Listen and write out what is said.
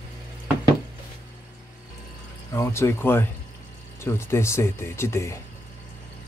然后这一块就有一块细块，这块。